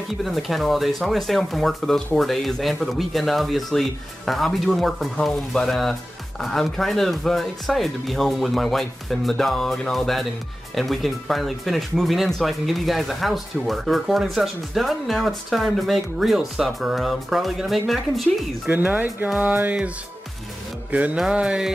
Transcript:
Keep it in the kennel all day, so I'm going to stay home from work for those 4 days and for the weekend, obviously. I'll be doing work from home, but I'm kind of excited to be home with my wife and the dog and all that, and we can finally finish moving in so I can give you guys a house tour. The recording session's done. Now it's time to make real supper. I'm probably going to make mac and cheese. Good night, guys. Good night.